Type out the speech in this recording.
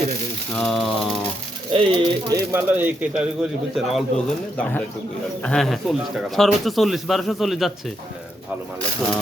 ও। এই মালটা এই ক্যাটাগরি বুঝছেন, অল্প ওজনে দামটা একটু হ্যাঁ। 40 টাকা দাম। সর্বোচ্চ 40, 1240 যাচ্ছে। হ্যাঁ, ভালো মালটা।